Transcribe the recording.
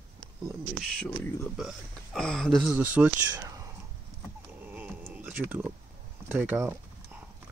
Let me show you the back. This is the switch that you have to take out.